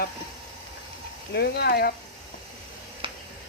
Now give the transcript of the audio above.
รื้อง่ายครับ